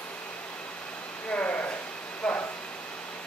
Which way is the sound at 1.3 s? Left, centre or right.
Left.